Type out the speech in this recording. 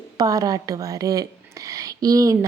பாராட்டுவார். ஏன்னா.